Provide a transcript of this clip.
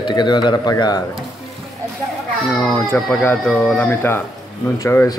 Che devo andare a pagare. No, ho già pagato la metà, non c'avevo i